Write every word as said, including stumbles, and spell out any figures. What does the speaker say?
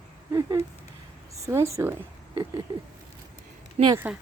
สวยสวย เนี่ยค่ะ